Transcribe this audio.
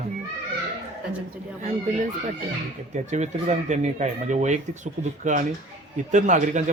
त्याच्यासाठी आम्हाला मदत केलेली आहे. ठीक आहे. त्याच्या व्यतिरिक्त आणि त्यांनी काय म्हणजे वैयक्तिक सुखदुःख आणि इतर नागरिकांच्या.